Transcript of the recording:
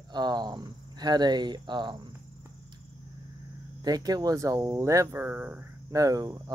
Had a, I think it was a liver, no,